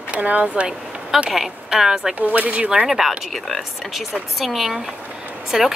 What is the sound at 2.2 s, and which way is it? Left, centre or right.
Speech, right.